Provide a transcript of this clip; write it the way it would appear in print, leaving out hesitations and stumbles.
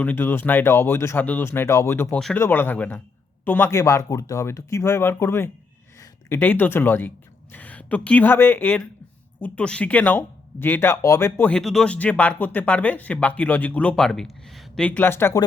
জনিত দোষ না এটা অবৈধ সাধ্য দোষ না এটা অবৈধ পক্ষ, সেটা তো বলা থাকবে না, তোমাকে বার করতে হবে। তো কীভাবে বার করবে? এটাই তো হচ্ছে লজিক। তো কীভাবে এর উত্তর শিখে নাও যে এটা অব্যাপ্য হেতুদোষ যে বার করতে পারবে সে বাকি লজিকগুলো পারবে। তো এই ক্লাসটা করে।